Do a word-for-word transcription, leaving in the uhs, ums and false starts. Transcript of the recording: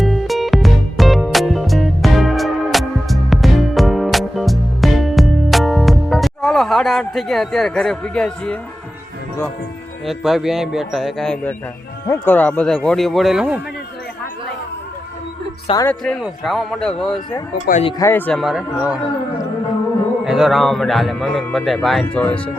ચાલો, સાડા આઠ થઈ ગયા, અત્યારે ઘરે પૂગ્યા છીએ. જો, એક ભાઈ બી અહીં બેઠા, એક અહીં બેઠા. શું કરો આ બધા ઘોડી બોડેલ? હું સાડે ત્રણ નું રાવા મંડળ જોવે છે. પપ્પાજી ખાય છે અમારે. જો, એ તો રાવા મંડળ હાલે, મમ્મી ને બધા ભાઈ જોવે છે.